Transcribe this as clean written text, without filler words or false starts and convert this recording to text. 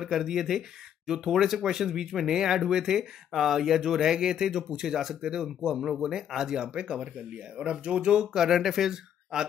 कर दिए थे। जो थोड़े से क्वेश्चंस बीच में नए ऐड हुए थे या जो रह गए थे, जो पूछे जा सकते थे, उनको हम लोगों ने आज यहाँ पे कवर कर लिया है। और अब जो जो करंट अफेयर्स आते